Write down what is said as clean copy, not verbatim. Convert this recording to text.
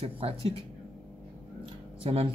C'est pratique. C'est même.